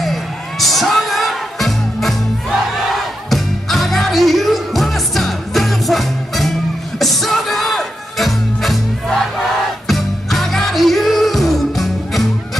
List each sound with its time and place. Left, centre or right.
0.0 s music: centre